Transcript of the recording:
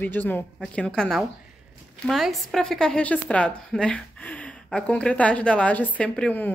Vídeos aqui no canal, mas para ficar registrado, né? A concretagem da laje é sempre um